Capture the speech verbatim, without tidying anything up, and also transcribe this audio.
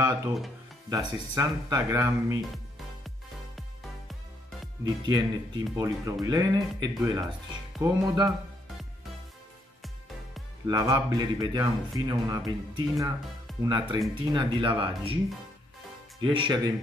Da sessanta grammi di T N T in polipropilene e due elastici. Comoda, lavabile, ripetiamo, fino a una ventina, una trentina di lavaggi. Riesce a riempire.